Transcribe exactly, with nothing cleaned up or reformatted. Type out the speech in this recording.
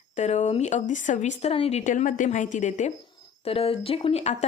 तर मी अगदी सविस्तर आणि डिटेलमध्ये माहिती देते. तर जे कोणी आता.